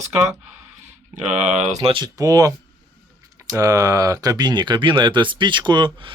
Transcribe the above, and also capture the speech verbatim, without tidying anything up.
Е, значить, по е, кабіні. Кабіна йде з пічкою.